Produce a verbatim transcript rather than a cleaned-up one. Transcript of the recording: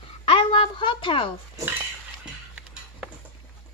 I love hotels.